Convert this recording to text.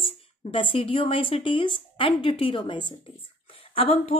Basidiomycetes and Deuteromycetes. अब हम